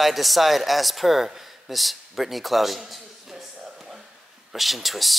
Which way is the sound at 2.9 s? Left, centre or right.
Centre.